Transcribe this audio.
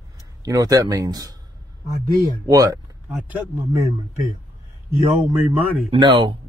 You know what that means? I did. What? I took my minimum pill. You owe me money. No.